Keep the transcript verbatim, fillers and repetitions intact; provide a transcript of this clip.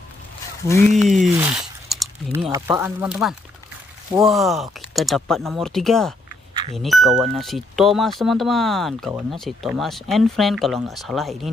Wih, ini apaan teman-teman? Wow, kita dapat nomor tiga. Ini kawannya si Thomas teman-teman. Kawannya si Thomas and Friend. Kalau nggak salah ini.